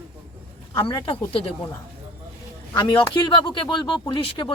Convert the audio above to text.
আমরা এটা হতে দেব না। আমি অখিলবাবুকে বলবো, পুলিশকে বলবো।